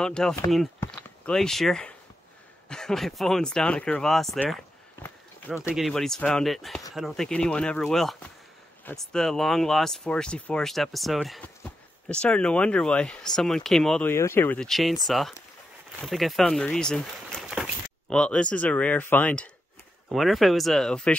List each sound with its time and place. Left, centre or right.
0.0 s speech: centre